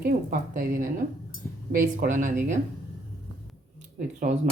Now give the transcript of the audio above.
ಉಪ್ಪು ಹಾಕ್ತಾಯಿದ್ದೀನಿ ನಾನು. ಬೇಯಿಸ್ಕೊಳ್ಳೋಣ ಅದೀಗ. ಕ್ಲೋಸ್.